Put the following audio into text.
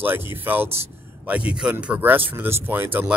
Like he felt like he couldn't progress from this point unless